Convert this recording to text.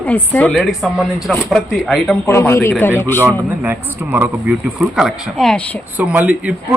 So లేడీకి సంబంధించిన ప్రతి item కూడా మన దగ్గర అవైలబుల్ గా ఉంటుంది. నెక్స్ట్ మరొక beautiful collection. Ash. So మళ్ళీ ఇప్పుడు.